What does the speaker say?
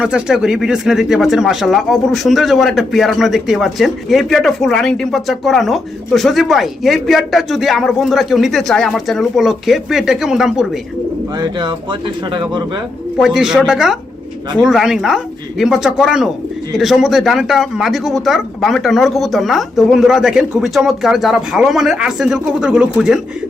চেষ্টা করি। ভিডিও স্ক্রিনে দেখতে পাচ্ছেন মাশাআল্লাহ অপরূপ সৌন্দর্য বড় একটা পেয়ার আপনারা দেখতে পাচ্ছেন। এই পেয়ারটা ফুল রানিং ডিম বাচ্চা করানো। তো সজীব ভাই, এই পেয়ারটা যদি আমার বন্ধুরা কেউ নিতে চায় আমার চ্যানেল উপলক্ষে, পেয়ারটা কেমন দাম পড়বে? ভাই, এটা 3500 টাকা পড়বে। 3500 টাকা, ফুল রানিং না, ডিম বাচ্চা করানো। এটা সম্ভবত ডানেরটা মাদি কবুতর, বামেরটা নর কবুতর না? তো বন্ধুরা দেখেন খুবই চমৎকার, যারা ভালো মানের আর্সেঞ্জেল কবুতরগুলো খুঁজেন।